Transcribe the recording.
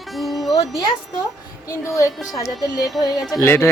ও দিয়ে আসতো, কিন্তু একটু সাজাতে লেট হয়ে গেছে। লেট।